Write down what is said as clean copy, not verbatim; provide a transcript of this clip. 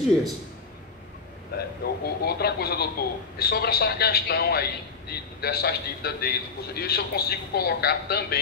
Dias. Outra coisa, doutor, sobre essa questão aí dessas dívidas dele, isso eu consigo colocar também.